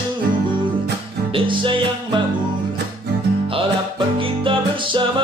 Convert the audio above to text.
Subur, desa yang makmur, harapan kita bersama.